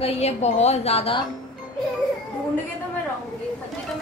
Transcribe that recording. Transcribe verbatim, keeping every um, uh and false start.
गई है बहुत ज़्यादा। ढूंढ के तो मैं रहूंगी, थकी तो।